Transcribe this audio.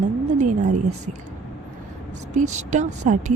आनंद देणारी असेल. स्पिट्झसाठी.